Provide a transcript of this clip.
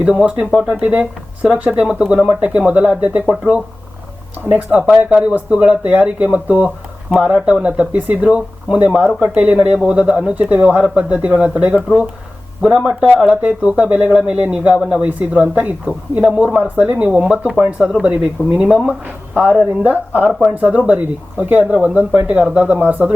ಇದು most important ಇದೆ. ಸುರಕ್ಷತೆ ಮತ್ತು ಗುಣಮಟ್ಟಕ್ಕೆ ಮೊದಲ ಆದ್ಯತೆ ಕೊಟ್ಟರು. ನೆಕ್ಸ್ಟ್, ಅಪಾಯಕಾರಿ ವಸ್ತುಗಳ ತಯಾರಿಕೆ ಮತ್ತು ಮಾರಾಟವನ್ನು ತಪ್ಪಿಸಿದ್ರು. ಮುಂದೆ ಮಾರುಕಟ್ಟೆಯಲ್ಲಿ ನಡೆಯಬಹುದಾದ ಅನುಚಿತ ವ್ಯವಹಾರ ಪದ್ಧತಿಗಳನ್ನು ತಡೆಗಟ್ಟರು. ಗುಣಮಟ್ಟ, ಅಳತೆ, ತೂಕ, ಬೆಲೆಗಳ ಮೇಲೆ ನಿಗಾವನ್ನು ವಹಿಸಿದ್ರು ಅಂತ ಇತ್ತು. ಇನ್ನು 3 ಮಾರ್ಕ್ಸಲ್ಲಿ ನೀವು 9 ಪಾಯಿಂಟ್ಸ್ ಆದರೂ ಬರಿಬೇಕು. ಮಿನಿಮಮ್ 6ರಿಂದ 6 ಪಾಯಿಂಟ್ಸ್ ಆದರೂ ಬರೀರಿ. ಓಕೆ, ಅಂದರೆ ಒಂದೊಂದು ಪಾಯಿಂಟಿಗೆ ಅರ್ಧ ಅರ್ಧ ಮಾರ್ಕ್ಸ್ ಆದರೂ.